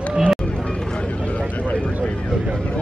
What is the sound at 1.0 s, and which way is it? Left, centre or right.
Vehicle, left.